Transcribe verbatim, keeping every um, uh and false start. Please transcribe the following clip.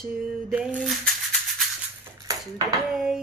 Today, today.